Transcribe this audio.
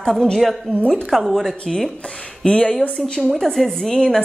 Tava um dia muito calor aqui e aí eu senti muitas resinas.